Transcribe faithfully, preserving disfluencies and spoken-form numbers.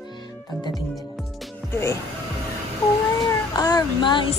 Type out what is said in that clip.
Pagdating nila. Ito eh. Where are my